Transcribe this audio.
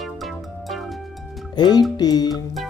18.